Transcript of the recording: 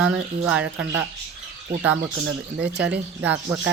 ഈ വാഴക്കണ്ട കൂട്ടാൻ വെക്കുന്നത്. എന്താ വെച്ചാൽ വെക്കാൻ.